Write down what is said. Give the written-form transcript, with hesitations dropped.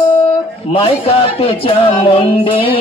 मायका ते चामुंडी।